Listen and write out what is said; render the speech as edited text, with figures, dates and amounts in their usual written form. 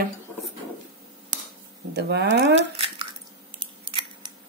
Два.